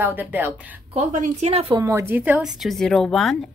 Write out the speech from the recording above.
Lauderdale. Call Valentina for more details, 201.